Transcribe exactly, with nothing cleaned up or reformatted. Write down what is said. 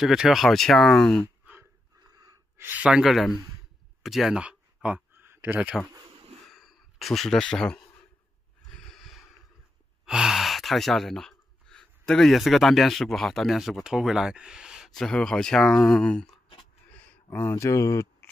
这个车好像三个人不见了啊！这台车出事的时候啊，太吓人了。这个也是个单边事故哈，单边事故拖回来之后好像，嗯，就。